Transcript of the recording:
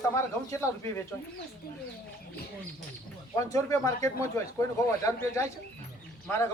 તમારા ઘઉં કેટલા રૂપિયા વેચો? 500 રૂપિયા માર્કેટમાં જ હોય છે. કોઈનું ઘઉં 1000 રૂપિયા જાય છે? મારા.